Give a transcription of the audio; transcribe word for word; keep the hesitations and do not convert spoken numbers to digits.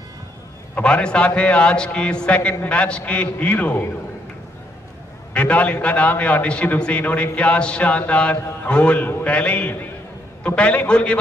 हमारे साथ है आज के सेकंड मैच के हीरो बेताल इनका नाम है और निश्चित रूप से इन्होंने क्या शानदार गोल पहले ही तो पहले गोल के।